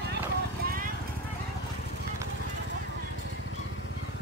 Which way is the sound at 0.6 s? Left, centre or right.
Right.